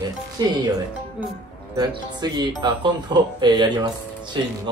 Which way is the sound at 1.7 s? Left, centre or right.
Centre.